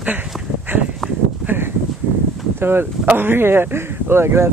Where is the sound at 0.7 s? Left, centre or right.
Right.